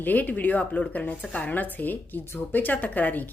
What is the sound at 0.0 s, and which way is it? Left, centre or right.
A woman's voice, left.